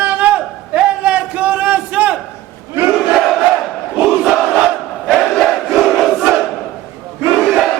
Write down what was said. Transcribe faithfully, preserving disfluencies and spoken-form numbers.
Eller kırılsın. Gündeme uzanan eller kırılsın.